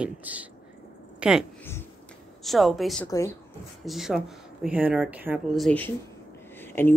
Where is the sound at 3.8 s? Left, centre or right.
Centre.